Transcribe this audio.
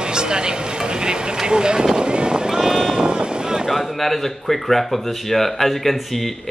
Stunning. Guys, and that is a quick wrap of this year. As you can see,